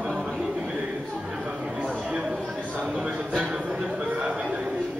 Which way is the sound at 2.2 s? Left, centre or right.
Centre.